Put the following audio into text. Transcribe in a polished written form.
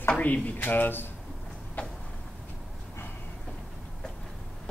3 because